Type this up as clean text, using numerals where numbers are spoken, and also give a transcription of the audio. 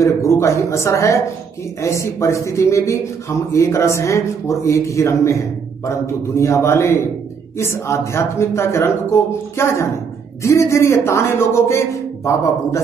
मेरे गुरु का ही असर है कि ऐसी परिस्थिति में भी हम एक रस हैं और एक ही रंग में हैं। परंतु दुनिया वाले इस आध्यात्मिकता के रंग को क्या जाने। धीरे धीरे ये ताने लोगों के बाबा बूढ़ा।